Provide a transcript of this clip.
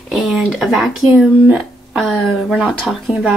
And a vacuum, we're not talking about.